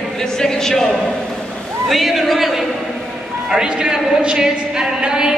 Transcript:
This second show, Liam and Riley are each going to have one chance at a 9.